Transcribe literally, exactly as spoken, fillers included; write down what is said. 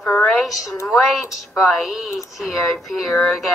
Operation waged by Ethiopia.